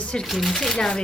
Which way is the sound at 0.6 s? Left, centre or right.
Centre.